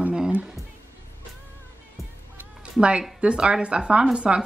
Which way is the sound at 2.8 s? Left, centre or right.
Centre.